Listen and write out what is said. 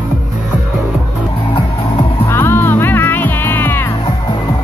Ồ, máy bay kìa.